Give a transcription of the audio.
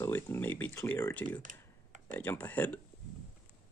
So it may be clearer to you. Jump ahead.